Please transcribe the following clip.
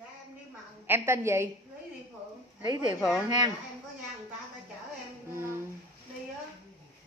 Em tên gì? Lý Thị Phượng. Lý Thị Phượng ha. Em có nhà người ta chở em đi á.